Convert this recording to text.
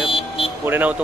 করে নাও।